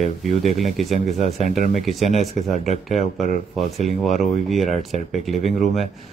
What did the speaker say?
View देख लें kitchen के साथ, सेंटर में किचन है, इसके साथ डक्ट है, ऊपर फॉल सीलिंग वगैरह हुई हुई है। राइट साइड पे एक लिविंग रूम है।